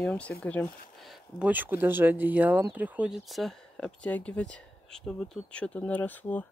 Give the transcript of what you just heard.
Смеемся, говорим, бочку даже одеялом приходится обтягивать, чтобы тут что-то наросло.